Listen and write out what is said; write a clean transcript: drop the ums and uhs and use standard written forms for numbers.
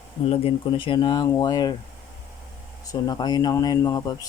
Nalagyan ko na siya ng wire. So nakahinang na yun mga paps.